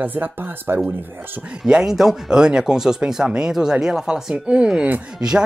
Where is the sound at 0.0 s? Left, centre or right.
Right.